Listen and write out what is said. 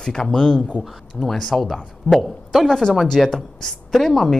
Fica manco, não é saudável. Bom, então ele vai fazer uma dieta extremamente